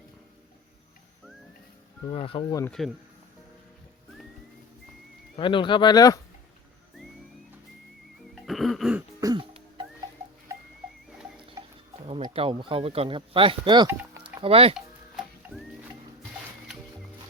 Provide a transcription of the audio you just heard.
เพราะว่าเขาอ้วนขึ้น ไปหนุนเข้าไปเร็ว เอาแม่เก้ามาเข้าไปก่อนครับ ไป เร็ว เข้าไป